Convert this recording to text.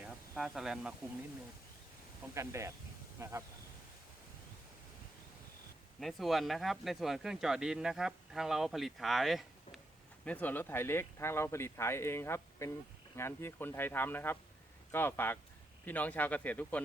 ครับผ้าสแลนมาคลุมนิดนึง ป้องกันแดดนะครับ ในส่วนนะครับในส่วนเครื่องเจาะดินนะครับ ทางเราผลิตขาย ในส่วนรถไถเล็กทางเราผลิตขายเองครับ เป็นงานที่คนไทยทำนะครับ ก็ฝากพี่น้องชาวเกษตรทุกคน